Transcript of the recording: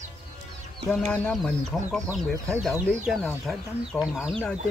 Cho nên nó mình không có phân biệt thấy đạo lý cái nào thấy tánh, còn ở nơi.